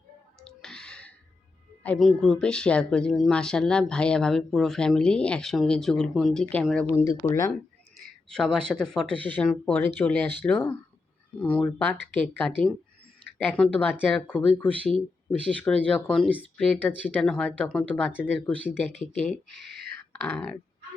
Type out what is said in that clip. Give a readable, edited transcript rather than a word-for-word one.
এবং গ্রুপে শেয়ার করে দেবেন। মাশাআল্লাহ, ভাইয়া ভাবি পুরো ফ্যামিলি একসঙ্গে যুগলবন্দি, ক্যামেরাবন্দি করলাম। সবার সাথে ফটো সেশন পরে চলে আসলো মূল পাঠ, কেক কাটিং। এখন তো বাচ্চারা খুবই খুশি, বিশেষ করে যখন স্প্রেটা ছিটানো হয় তখন তো বাচ্চাদের খুশি দেখে কে আর।